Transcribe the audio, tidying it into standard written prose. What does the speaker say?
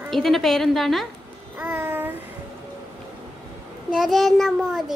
ഇതിന്റെ പേരെന്താണ്? Narendra Modi.